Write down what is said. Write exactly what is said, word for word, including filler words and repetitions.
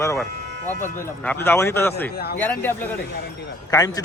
बरोबर. वापस बैल आपला. आपली दावणीतच असते. गॅरंटी आपल्याकडे. कायमची.